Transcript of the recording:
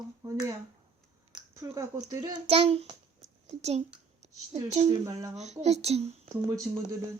건우야, 풀과 꽃들은 짠, 짠, 시들시들 말라가고 짠. 동물 친구들은.